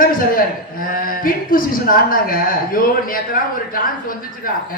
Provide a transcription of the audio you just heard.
எல்லாமே சரியா இருக்கு. பின் பொசிஷன் ஆடினாங்க. ஐயோ, நேத்தெல்லாம் ஒரு டான்ஸ் வந்துச்சுடா.